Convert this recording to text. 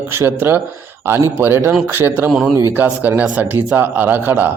क्षेत्र आणि पर्यटन क्षेत्र म्हणून विकास करण्यासाठीचा आराखडा.